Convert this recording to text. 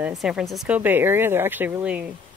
San Francisco Bay Area, they're actually really